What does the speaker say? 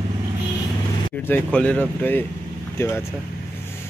चाहिँ खोलेर पुरै त्यो भएको छ।